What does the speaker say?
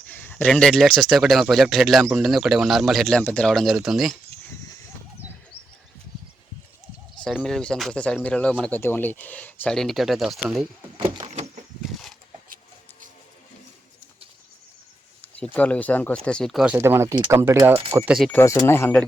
రెండు head lights వస్తాయి. ఒకటేమో project head lamp ఉంటుంది, ఒకటేమో normal head lamp అయితే రావడం జరుగుతుంది. సైడ్ మిర్రర్ విషయానికి వస్తే సైడ్ మిర్రర్లో మనకైతే only side indicator అయితే వస్తుంది. సీట్ కవర్ల విషయానికి వస్తే సీట్ కవర్స్ అయితే మనకి కంప్లీట్గా కొత్త సీట్ కవర్స్ ఉన్నాయి. 100.